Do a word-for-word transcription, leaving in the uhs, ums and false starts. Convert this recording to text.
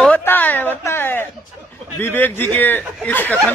होता है होता है। विवेक जी के इस कथन।